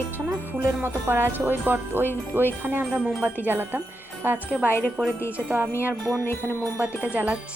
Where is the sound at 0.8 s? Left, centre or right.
Right.